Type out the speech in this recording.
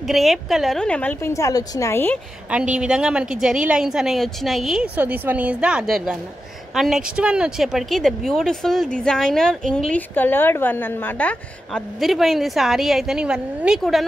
Grape colour నెమలి పించాలు వచ్చినాయి. And ఈ విధంగా మనకి జరీ లైన్స్ అనేవి వచ్చినాయి. So this one is the other one. And next one వచ్చేప్పటికి the beautiful designer English coloured one అనమాట. అద్దరిపోయింది సారీ అయితే. ఇవన్నీ కూడాను.